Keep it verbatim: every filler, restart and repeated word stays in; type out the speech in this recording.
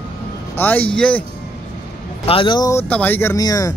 आइए आ जाओ, तबाही करनी है।